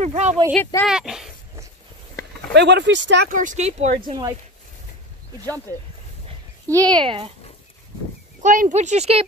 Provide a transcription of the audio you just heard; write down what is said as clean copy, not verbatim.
Would probably hit that. Wait, what if we stack our skateboards and we jump it? Yeah. Clayton, put your skateboard.